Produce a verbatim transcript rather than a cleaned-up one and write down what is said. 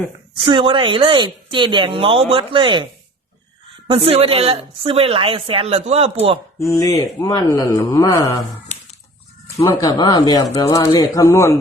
ซื้อบ่ได้เลย เจ๊แดงเหมาเบิดเลย มันซื้อไว้ได้ละ ซื้อไปหลายแสนละตัวปู่ เลขมันนั่นมา มันก็มาแบบแบบว่าเลขคำนวณ